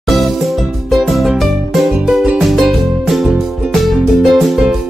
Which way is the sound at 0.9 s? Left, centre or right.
Centre.